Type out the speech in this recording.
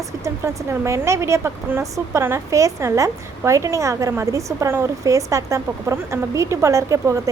Kitchen friends, நம்ம என்ன video பார்க்க போகிறோம்னா சூப்பரான ஃபேஸ் நல்லா ஒயிட்டனிங் ஆகிற மாதிரி சூப்பரான ஒரு ஃபேஸ் பேக் தான் பார்க்க போகிறோம். நம்ம பியூட்டி பார்லருக்கே போக.